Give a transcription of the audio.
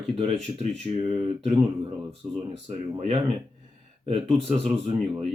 Які, до речі, тричі 3-0 виграли в сезоні серію Майамі. Тут все зрозуміло.